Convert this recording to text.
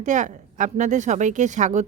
আপনাদের সবাইকে স্বাগত।